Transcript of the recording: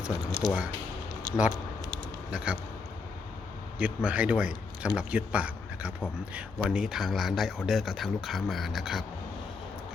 ส่วนของตัว น็อต นะครับ ยึดมาให้ด้วยสำหรับยึดปากนะครับผมวันนี้ทางร้านได้ออเดอร์กับทางลูกค้ามานะครับ